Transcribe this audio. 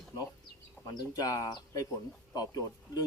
เนาะ มันถึงจะได้ผลตอบโจทย์เรื่อง